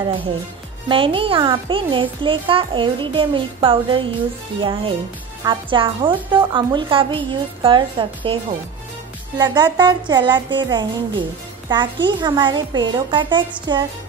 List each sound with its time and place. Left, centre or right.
0.8 s a child's voice: right
9.4 s a child's voice: centre